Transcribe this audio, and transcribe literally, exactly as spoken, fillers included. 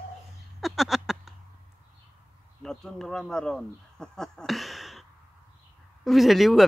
La toundra marronne. Vous allez où?